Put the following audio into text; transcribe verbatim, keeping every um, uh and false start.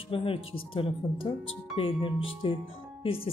Ve herkes tarafından çok beğenilmişti. Biz de.